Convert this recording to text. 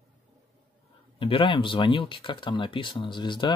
Набираем в звонилке, как там написано, звезда.